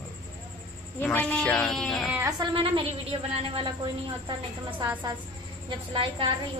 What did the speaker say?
ये मैंने असल में ना मेरी वीडियो बनाने वाला कोई नहीं होता, नहीं तो मैं साथ साथ जब सिलाई कर रही।